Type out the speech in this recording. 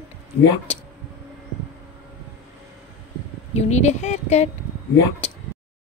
What? You need a haircut. What?